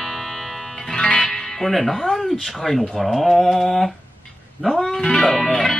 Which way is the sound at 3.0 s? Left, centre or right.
Centre.